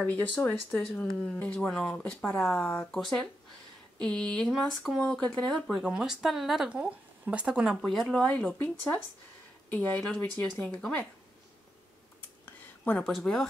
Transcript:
Maravilloso, esto es bueno, es para coser y es más cómodo que el tenedor porque como es tan largo, basta con apoyarlo ahí, lo pinchas y ahí los bichillos tienen que comer. Bueno, pues voy a bajar.